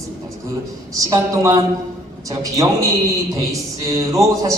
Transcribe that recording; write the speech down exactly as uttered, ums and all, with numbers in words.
그래서 그 시간 동안 제가 비영리 베이스로 사실.